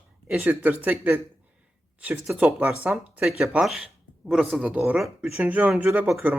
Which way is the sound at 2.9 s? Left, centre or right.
Right.